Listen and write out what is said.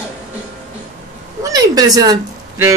Una impresionante.